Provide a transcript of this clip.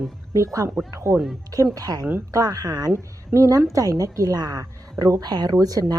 มีความอดทน เข้มแข็ง กล้าหาญ มีน้ำใจนักกีฬา รู้แพ้รู้ชนะ